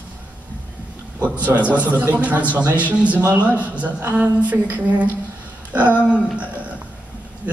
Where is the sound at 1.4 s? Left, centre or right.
Right.